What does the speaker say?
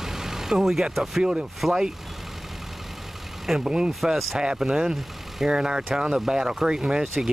We got the Field and Flight and Balloonfest happening here in our town of Battle Creek, Michigan.